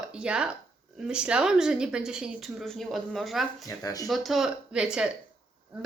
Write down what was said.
Ja myślałam, że nie będzie się niczym różnił od morza, Ja też. bo to, wiecie,